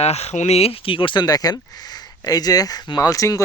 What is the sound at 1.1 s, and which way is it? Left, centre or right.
Speech, left.